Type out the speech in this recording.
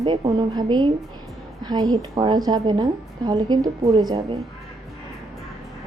কোনোভাবেই high hit করা যাবে না, তাহলে কিন্তু পুড়ে যাবে।